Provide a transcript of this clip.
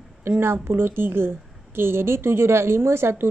63. Okey, jadi 7 darab 5, 1,